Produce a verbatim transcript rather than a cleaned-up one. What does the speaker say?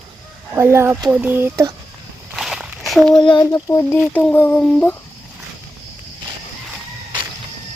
Wala po dito. So wala na po dito gagamba.